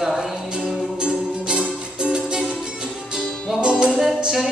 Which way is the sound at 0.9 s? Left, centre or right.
Right.